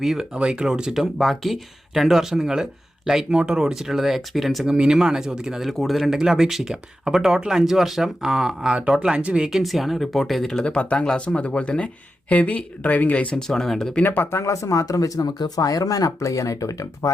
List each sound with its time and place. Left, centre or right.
0.0 s speech: centre
0.3 s speech: centre
4.7 s speech: centre
5.7 s speech: centre
9.0 s speech: centre
9.5 s speech: centre
10.6 s speech: centre
13.3 s speech: centre
14.0 s speech: left
14.3 s speech: left